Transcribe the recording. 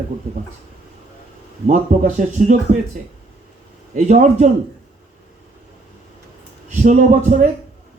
করতে পারছে, মত প্রকাশের সুযোগ পেয়েছে। এই যে অর্জন 16 বছরে।